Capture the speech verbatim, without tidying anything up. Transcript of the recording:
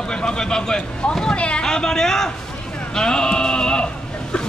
过包过包过。红木莲。啊，八莲。啊。